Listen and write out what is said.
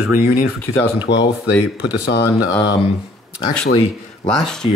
Reunion for 2012. They put this on actually last year.